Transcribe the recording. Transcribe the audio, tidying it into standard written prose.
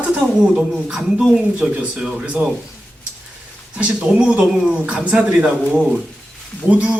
따뜻하고 너무 감동적이었어요. 그래서 사실 너무너무 감사드리다고 모두.